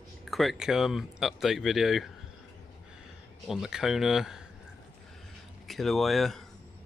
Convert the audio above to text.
Quick update video on the Kona Kilauea.